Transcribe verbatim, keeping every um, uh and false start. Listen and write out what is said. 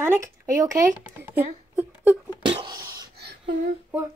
Sonic, are you okay? Yeah. Where?